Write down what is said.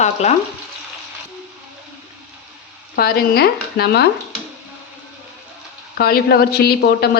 பார்க்கலாம். பாருங்க, நம்ம காலிஃப்ளவர் சில்லி போட்டோம்.